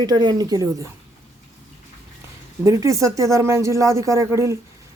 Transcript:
यांनी केले होते. ब्रिटिश सत्तेदरम्यान जिल्हाधिकाऱ्याकडील.